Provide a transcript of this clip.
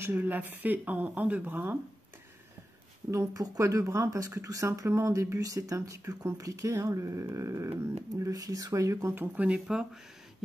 Je la fais en deux brins. Donc pourquoi deux brins? Parce que tout simplement au début c'est un petit peu compliqué, hein, le fil soyeux quand on ne connaît pas.